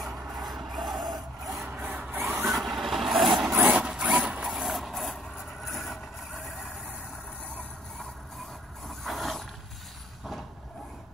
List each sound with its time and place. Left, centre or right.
0.0 s a sound: centre
1.7 s sawing: right
2.1 s vehicle: right
2.4 s vehicle: centre
3.7 s a sound: centre
4.5 s vehicle: centre
8.8 s pulleys: centre